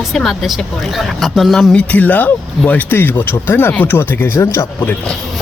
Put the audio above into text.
আছে, মাদ্রাসায় পড়ে। আপনার নাম মিথিলা, বয়স 23 বছর, তাই না? কচুয়া থেকে এসেছেন চাঁদপুরে।